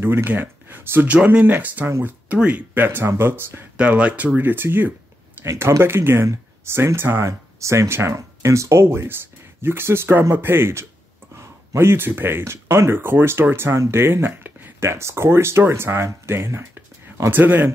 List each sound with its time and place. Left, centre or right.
0.0 s speech: right
1.9 s speech: right
2.2 s speech: centre
3.7 s speech: centre
5.4 s speech: right